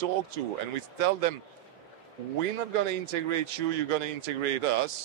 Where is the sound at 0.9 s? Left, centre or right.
Right.